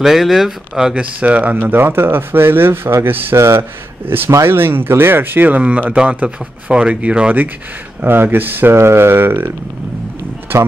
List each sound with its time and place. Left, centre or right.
0.0 s speech: centre
1.2 s speech: right
3.3 s a man's voice: right
4.0 s speech: right
8.0 s speech: right
8.7 s speech: right